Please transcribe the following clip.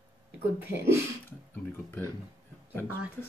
Good painting. I'm a good painting. Yeah, thanks. Artist.